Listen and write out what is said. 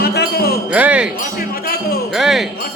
మాతాకు జై. వాసవి మాతాకు జై.